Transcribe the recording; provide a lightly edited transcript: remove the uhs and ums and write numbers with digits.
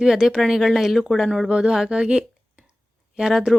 ಅದೇ ಪ್ರಾಣಿಗಳನ್ನ ಇಲ್ಲೂ ಕೂಡ ನೋಡ್ಬೋದು. ಹಾಗಾಗಿ ಯಾರಾದರೂ.